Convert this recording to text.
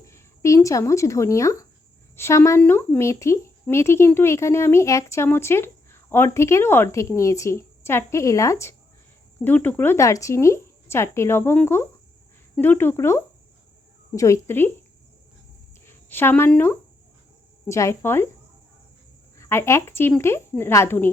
3 চামচ ধনিয়া, সামান্য মেথি। মেথি কিন্তু এখানে আমি 1 চামচের অর্ধেকেরও অর্ধেক নিয়েছি। 4টে এলাচ, 2 টুকরো দারচিনি, 4টে লবঙ্গ, 2 টুকরো জয়িত্রী, সামান্য জায়ফল আর 1 চিমটে রাঁধুনি।